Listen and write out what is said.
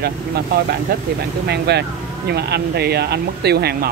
Rồi, nhưng mà thôi bạn thích thì bạn cứ mang về. Nhưng mà anh thì anh mất tiêu hàng mẫu.